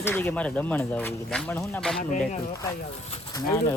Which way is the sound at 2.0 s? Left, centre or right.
Left.